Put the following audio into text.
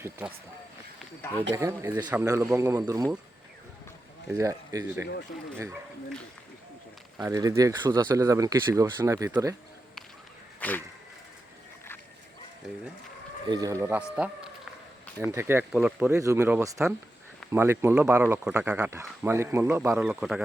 Fit রাস্তা। এই দেখেন, এই যে সামনে হলো বঙ্গবন্ধুর মোড়। এই যে দেখেন, এই যে। আর এটি দিয়ে সোজা চলে যাবেন কৃষি গবেষণার ভিতরে। এই যে হলো রাস্তা। এন থেকে এক প্লট পরে জমির অবস্থান। মালিক মূল্য 12 লক্ষ টাকা কাঠা। মালিক মূল্য 12 লক্ষ টাকা।